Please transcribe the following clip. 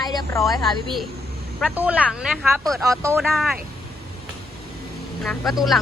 เรียบร้อยค่ะพี่ๆประตูหลังนะคะ เปิดออโต้ได้ นะประตูหลัง